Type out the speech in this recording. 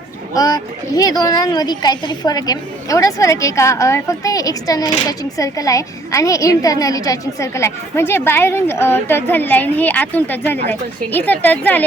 हे दोनांमध्ये काहीतरी फरक आहे. एवढाच फरक आहे का फक्त हे externally touching circle आहे आणि हे internally touching circle आहे. म्हणजे बाहेरून टच झालेलं आहे आणि हे आतून टच झालेलं आहे. इथं टच झाले.